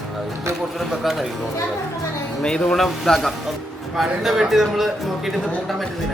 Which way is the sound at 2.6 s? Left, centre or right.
Centre.